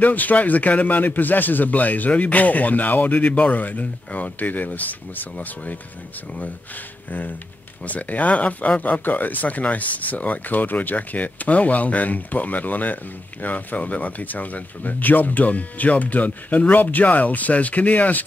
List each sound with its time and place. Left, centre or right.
0.0 s speech: left
7.8 s speech: left